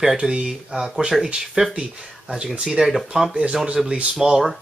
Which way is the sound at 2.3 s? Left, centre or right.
Centre.